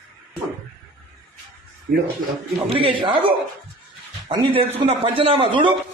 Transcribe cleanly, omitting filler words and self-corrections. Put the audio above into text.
Application ఆగు, అన్ని తెలుసుకున్న పంచనామా చూడు.